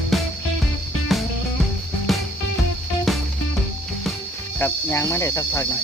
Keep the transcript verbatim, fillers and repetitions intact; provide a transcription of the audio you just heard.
ครับยางมาได้สักพักนะ